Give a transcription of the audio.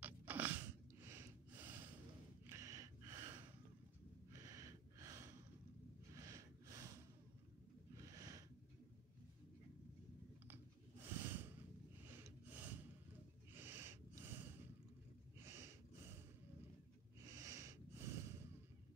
(no speech)